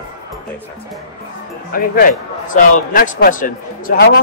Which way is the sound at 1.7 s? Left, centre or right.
Left.